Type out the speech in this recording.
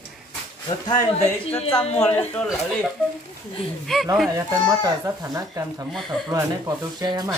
Nó thay để cho trăm mùa lên cho lỡ đi. Nó là cái mất tờ rất thả nát cam thẩm mất thẩm luôn nên bỏ tu xe mà.